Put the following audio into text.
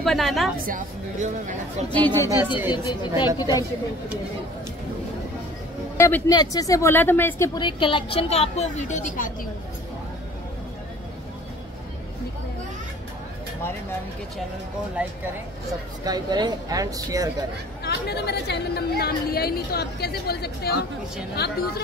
बनाना। आप वीडियो में मेहनत करते जी जी जी जी जी जी जी, thank you thank you thank you. अब इतने अच्छे से बोला तो मैं इसके पूरे कलेक्शन का आपको वीडियो दिखाती हूँ। हमारे मैम के चैनल को लाइक करें, सब्सक्राइब करें एंड शेयर करें। आपने तो मेरा चैनल नाम लिया ही नहीं, तो आप कैसे बोल सकते हो? आप दूसरों।